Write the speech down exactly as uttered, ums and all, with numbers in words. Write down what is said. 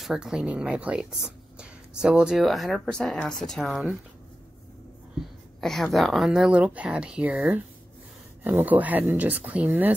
For cleaning my plates. So we'll do one hundred percent acetone. I have that on the little pad here, and we'll go ahead and just clean this.